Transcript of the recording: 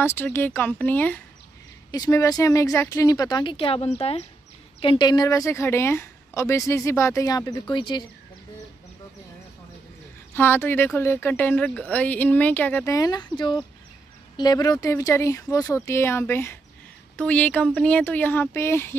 Master की एक company है, इसमें वैसे हमें एग्जैक्टली नहीं पता कि क्या बनता है। कंटेनर वैसे खड़े हैं, ऑब्वियसली सी बात है यहाँ पे भी कोई चीज़। हाँ तो ये देखो कंटेनर, इनमें क्या कहते हैं ना, जो लेबर होते हैं बेचारी वो सोती है यहाँ पे। तो ये कंपनी है, तो यहाँ पे।